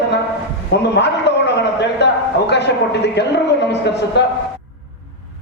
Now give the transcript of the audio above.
ಒಂದು ಮಾತು ತಗೊಂಡೋಗೋಣ ಅಂತ ಹೇಳ್ತಾ, ಅವಕಾಶ ಕೊಟ್ಟಿದ್ದಕ್ಕೆ ಎಲ್ರಿಗೂ ನಮಸ್ಕರಿಸುತ್ತಾ.